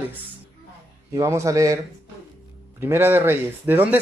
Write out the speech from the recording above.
Y vamos a leer Primera de Reyes. ¿De dónde